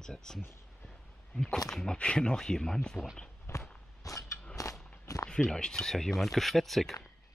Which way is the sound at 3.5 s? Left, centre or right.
Left.